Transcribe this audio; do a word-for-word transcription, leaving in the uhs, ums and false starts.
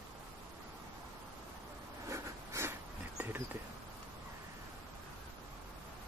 寝てるで。